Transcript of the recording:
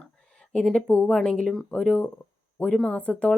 ഇതിന്റെ പൂവാണെങ്കിലും ഒരു മാസത്തോളം.